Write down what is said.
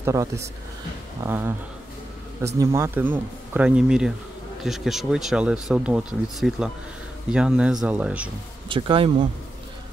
Старатись знімати, ну, в крайній мірі, трішки швидше, але все одно от від світла я не залежу. Чекаємо.